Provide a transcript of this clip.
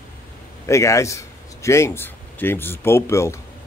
Hey guys, it's James. James's Boat Build.